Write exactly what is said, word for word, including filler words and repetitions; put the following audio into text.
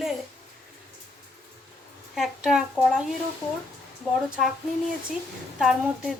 একটা কড়াইয়ের ওপর বড় ছাঁকনি নিয়েছি, তার মধ্যে।